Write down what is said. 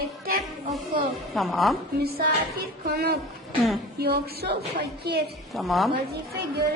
Mektep okul. Tamam. Misafir konuk. Hı. Yoksul fakir. Tamam. Vazife görev.